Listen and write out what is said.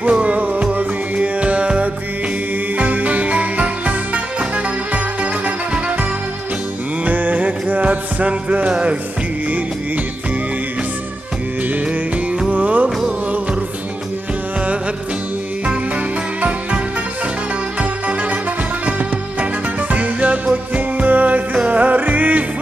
Πόδια της. Με κάψαν τα χείλη της και η ομορφιά της. Χίλια κοκκίνα.